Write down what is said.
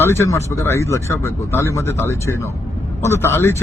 ತಾಲಿ chain ಮಾಡಿಸ್ಬೇಕಾದ್ರೆ 5 lakh ಬೇಕು. ತಾಲಿ ಮತ್ತೆ ತಾಲಿ chain, ಒಂದು ತಾಲಿ.